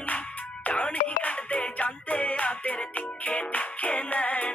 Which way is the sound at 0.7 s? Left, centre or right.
Left.